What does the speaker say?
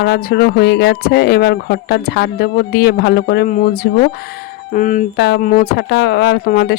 ঝাড়াঝুড়ো হয়ে গেছে। এবার ঘরটা ঝাড় দেবো, দিয়ে ভালো করে মুছবো। তা মোছাটা আর তোমাদের